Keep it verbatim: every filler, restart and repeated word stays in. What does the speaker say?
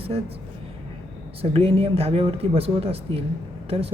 सगळे नियम धाब्यावरती बसवत असतील तर.